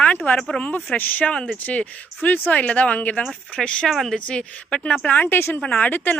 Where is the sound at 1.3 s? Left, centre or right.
Centre.